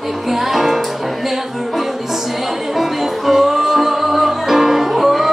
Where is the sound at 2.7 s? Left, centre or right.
Centre.